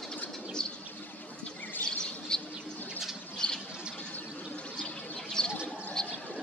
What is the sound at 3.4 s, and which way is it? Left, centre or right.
Bird, left.